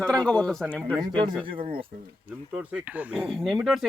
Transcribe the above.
విచిత్రంగా పోతుంది sir nematodes. Nematode విచిత్రంగా వస్తుంది. నిమ్టోడ్స్ ఎక్కువ. నెమిటోడ్స్.